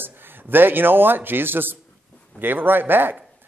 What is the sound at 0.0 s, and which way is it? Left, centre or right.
Speech, right.